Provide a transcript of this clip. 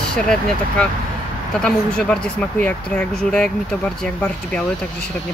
Średnia taka, tata mówi, że bardziej smakuje jak trochę jak żurek, mi to bardziej jak barszcz biały, także średnio.